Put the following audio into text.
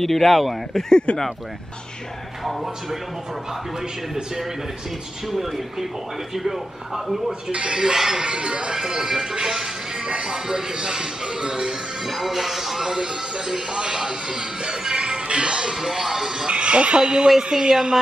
You do that one. No, I'm playing. Check on what's available for a population in this area that exceeds 2 million people. And if you go up north just a few hours to the Dallas Fort Worth Metroplex, that population touches 8 million, now relying on only 75 ICU beds. And that is why. That's how you're wasting your money.